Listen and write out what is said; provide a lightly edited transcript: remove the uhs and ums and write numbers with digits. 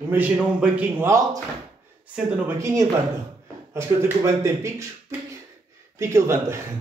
Imagina um banquinho alto, senta no banquinho e levanta. Faz conta que o banco tem picos, pique, pique e levanta.